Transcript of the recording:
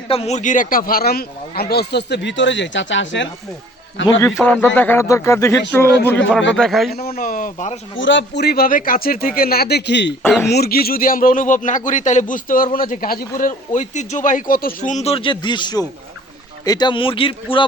একটা মুরগির একটা ফার্ম, আমরা আস্তে আস্তে ভিতরে যাই। চাচা আসেন। মুরগির ফার্মটা দেখানোর দরকার, দেখি একটু মুরগির ফার্মটা দেখাই। পুরাপুরি ভাবে কাছের থেকে না দেখি এই মুরগি যদি আমরা অনুভব না করি তাহলে বুঝতে পারবো না যে গাজীপুরের ঐতিহ্যবাহী কত সুন্দর যে দৃশ্য। এটা মুরগির পুরা।